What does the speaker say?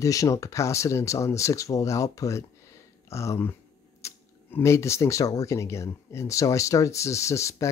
Additional capacitance on the 6-volt output made this thing start working again. And so I started to suspect.